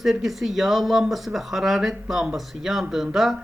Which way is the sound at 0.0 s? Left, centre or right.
Centre.